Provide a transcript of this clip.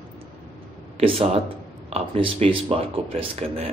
के साथ आपने स्पेस बार को प्रेस करना है।